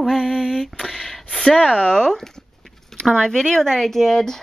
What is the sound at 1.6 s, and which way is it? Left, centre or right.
A woman's voice, centre.